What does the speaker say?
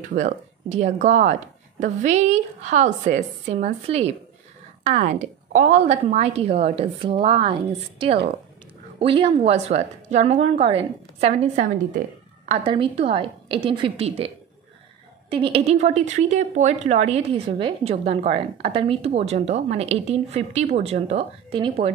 Will. Dear God, the very houses seem asleep, and all that mighty heart is lying still. William Wordsworth জন্মগ্রহণ করেন 1770-তে আর তার মৃত্যু হয় 1850-তে। তিনি 1843-তে পোয়েট লরিয়েট হিসেবে যোগদান করেন আর তার মৃত্যু পর্যন্ত, মানে 1850 পর্যন্ত তিনি পোয়েট।